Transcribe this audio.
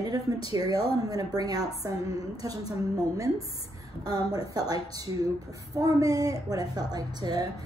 Of material, and I'm going to bring out some, touch on some moments, what it felt like to perform it, what it felt like to